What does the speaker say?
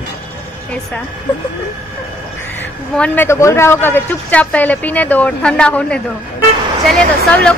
ऐसा मन में तो बोल रहा होगा कि चुपचाप पहले पीने दो और ठंडा होने दो। चलिए तो सब लोग।